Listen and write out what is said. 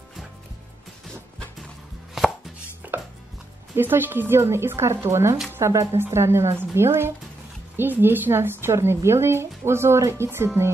Листочки сделаны из картона, с обратной стороны у нас белые, и здесь у нас черно-белые узоры и цветные.